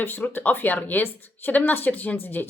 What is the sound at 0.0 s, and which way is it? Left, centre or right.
Speech, left.